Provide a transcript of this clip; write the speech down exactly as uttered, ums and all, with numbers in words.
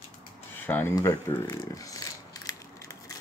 Shining Victories.